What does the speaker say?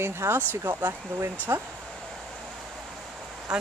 Greenhouse, we got that in the winter. And